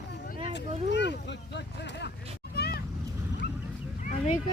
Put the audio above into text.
গরু। আমি।